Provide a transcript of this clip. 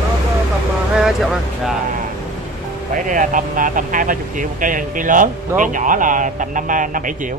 Tầm 22 triệu này. Dạ. Vậy đây là tầm 20-30 triệu một cây, cây lớn, cây nhỏ là tầm 5-7 triệu.